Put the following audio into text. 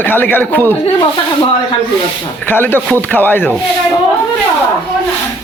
খালি খালি খুদ, খালি তো খুদ খাওয়াইছো।